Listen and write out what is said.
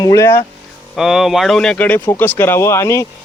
मुळ्या वाढवण्याकडे फोकस करावं आणि.